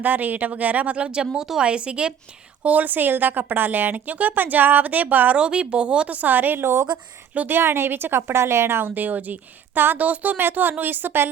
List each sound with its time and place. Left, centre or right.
0.0 s a woman's voice: right
2.6 s speech: right
5.4 s a woman's voice: right
6.1 s a woman's voice: right
9.0 s speech: right
10.3 s a woman's voice: right